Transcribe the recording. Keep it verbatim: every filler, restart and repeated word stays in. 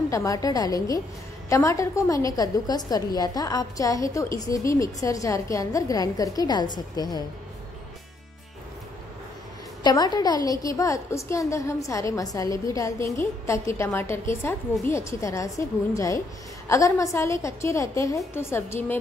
टमाटर डालेंगे। टमाटर को मैंने कद्दूकस कर लिया था, आप चाहे तो इसे भी मिक्सर जार के अंदर ग्राइंड करके डाल सकते हैं। टमाटर डालने के बाद उसके अंदर हम सारे मसाले भी डाल देंगे ताकि टमाटर के साथ वो भी अच्छी तरह से भून जाए। अगर मसाले कच्चे रहते हैं तो सब्जी में।